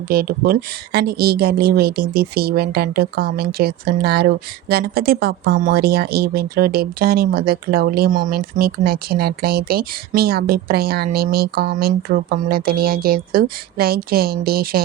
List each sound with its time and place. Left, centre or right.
0.1 s speech: right